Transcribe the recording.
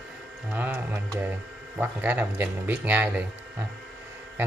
Đó, mình về bắt một cái là mình nhìn mình biết ngay liền ha. Cái.